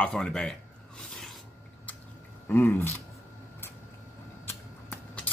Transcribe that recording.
I find it bad.